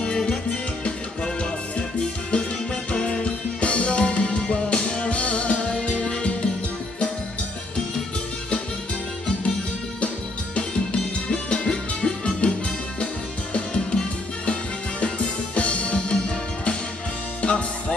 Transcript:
รักจริงเขาว่าแค่พิงดูสิแม่แตงร่มใบ